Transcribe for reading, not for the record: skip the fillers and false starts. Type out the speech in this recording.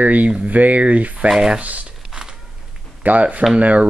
Very, very fast. Got it from the